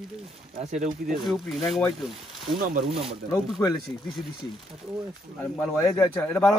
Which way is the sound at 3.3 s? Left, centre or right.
Centre.